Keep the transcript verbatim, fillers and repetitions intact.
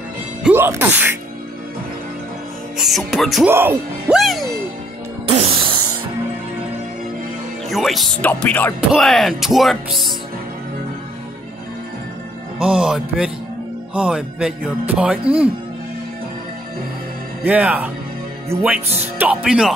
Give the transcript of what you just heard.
Super Troll! Whee! You ain't stopping our plan, twerps! Oh, I bet, oh, I bet your pardon. Yeah, you ain't stopping us!